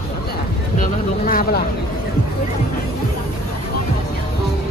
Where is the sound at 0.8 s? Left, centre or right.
Left.